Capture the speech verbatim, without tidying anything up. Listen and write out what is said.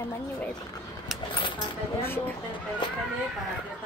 When you're ready. Están peleando, pele, pele, para que.